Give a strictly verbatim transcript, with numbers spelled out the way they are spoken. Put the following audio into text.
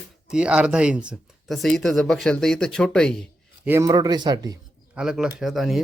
ती अर्धा इंच. तसं इथं जर बघशाल तर इथं छोटं आहे, हे एम्ब्रॉयडरीसाठी. आलं का लक्षात? आणि.